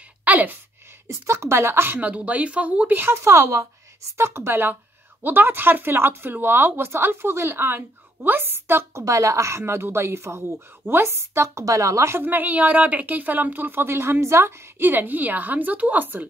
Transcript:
ألف، استقبل أحمد ضيفه بحفاوة. استقبل، وضعت حرف العطف الواو وسألفظ الآن واستقبل أحمد ضيفه. واستقبل، لاحظ معي يا رابع كيف لم تلفظ الهمزة، إذن هي همزة وصل.